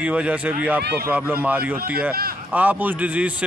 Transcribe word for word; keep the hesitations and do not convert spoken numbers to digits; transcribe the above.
की वजह से भी आपको प्रॉब्लम आ रही होती है। आप उस डिज़ीज़ से।